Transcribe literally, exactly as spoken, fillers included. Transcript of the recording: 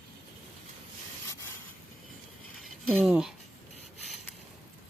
นี่